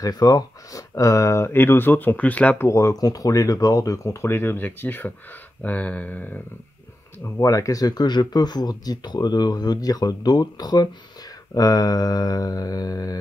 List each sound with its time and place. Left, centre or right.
0.0 s speech: left; by 2.5 s centre
2.6 s speech: left
7.3 s speech: left